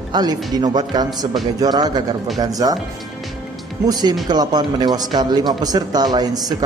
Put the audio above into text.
Alif dinobatkan sebagai juara Gegar Vaganza musim ke-8 menewaskan 5 peserta lain.